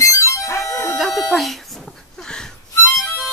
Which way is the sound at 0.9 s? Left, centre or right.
Centre.